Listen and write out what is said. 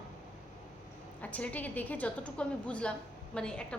আর ছেলেটিকে দেখে যতটুকু আমি বুঝলাম, মানে একটা।